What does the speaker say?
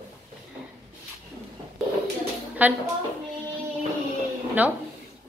Hun? No?